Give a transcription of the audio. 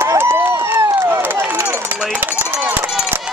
Late.